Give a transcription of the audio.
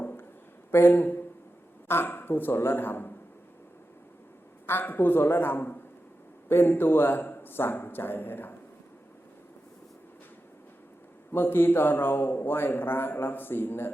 เป็น อกุศลธรรม อกุศลธรรม เป็นตัวสั่งใจให้ทำ เมื่อกี้ตอนเราไหว้พระรับศีลนะ